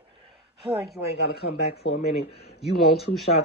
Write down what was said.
Huh, you ain't gotta come back for a minute. You want two shots?